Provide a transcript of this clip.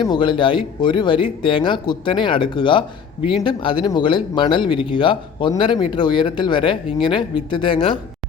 മുകളിലായി ഒരു വരി തേങ്ങ കുത്തനെ അടുക്കുക. വീണ്ടും അതിന് മുകളിൽ മണൽ വിരിക്കുക. 1.5 മീറ്റർ ഉയരത്തിൽ വരെ ഇങ്ങനെ വിത്ത് തേങ്ങ.